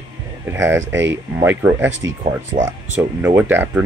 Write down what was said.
It has a micro SD card slot, so no adapter